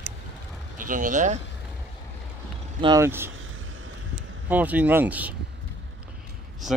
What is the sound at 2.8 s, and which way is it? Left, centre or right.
Speech, centre.